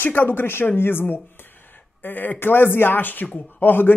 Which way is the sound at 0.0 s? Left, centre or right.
Left.